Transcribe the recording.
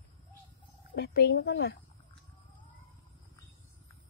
បេះពីងមកកូនមក។